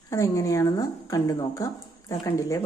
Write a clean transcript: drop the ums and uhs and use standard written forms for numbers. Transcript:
അതെങ്ങനെയാണെന്ന് കണ്ടു നോക്കാം. ഇതാ കണ്ടില്ലേ,